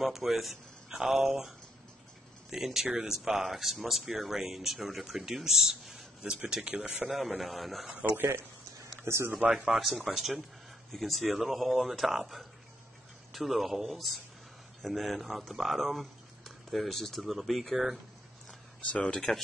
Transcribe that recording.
Up with how the interior of this box must be arranged in order to produce this particular phenomenon. Okay, this is the black box in question. You can see a little hole on the top, two little holes, and then out the bottom there's just a little beaker. So to catch